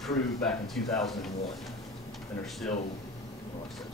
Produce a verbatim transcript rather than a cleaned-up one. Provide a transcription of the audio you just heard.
Approved back in two thousand and one, and are still, you know, like I said,